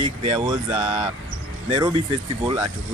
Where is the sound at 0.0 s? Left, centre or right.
Centre.